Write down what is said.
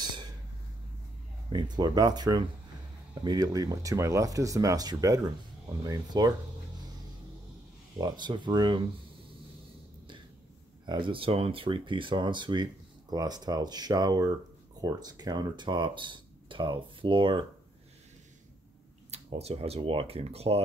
Main floor bathroom. Immediately to my left is the master bedroom on the main floor. Lots of room. Has its own three-piece ensuite, glass tiled shower, quartz countertops, tile floor. Also has a walk-in closet.